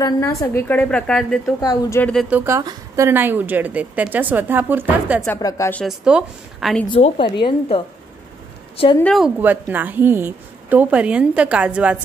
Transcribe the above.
सगळीकडे प्रकाश देतो का, उजेड देतो का? तर नाही उजेड देत, त्याच्या स्वतःपुरताच त्याचा प्रकाश असतो. आणि जोपर्यंत चंद्र उगवत नाही तोपर्यंत काजवाचा.